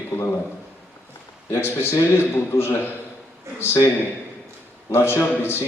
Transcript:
Кулемет. Як спеціаліст був дуже сильний, навчав бійців.